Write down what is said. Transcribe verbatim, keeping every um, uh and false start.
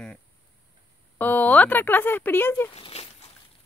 O otra clase de experiencia.